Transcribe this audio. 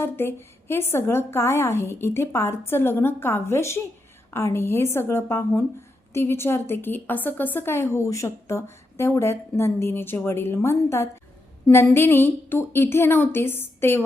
विचारते, हे सगळं काय आहे? इथे पार्थचं लग्न काव्याशी? आणि हे सगळं पाहून ती विचारते की असं कसं काय होऊ शकतं? तेवढ्यात नंदिनीचे वडील म्हणतात, नंदिनी, तू इथे नव्हतीस तेव्हा.